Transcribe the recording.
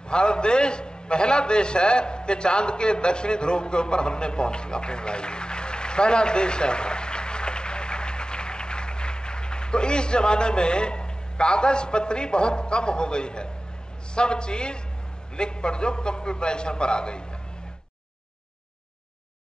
भारत देश पहला देश है कि चांद के दक्षिणी ध्रुव के ऊपर हमने पहुंच अपनी लाई है, पहला देश है हमारा। तो इस जमाने में कागज पत्री बहुत कम हो गई है, सब चीज लिख पढ़ जो कंप्यूटराइजेशन पर आ गई है।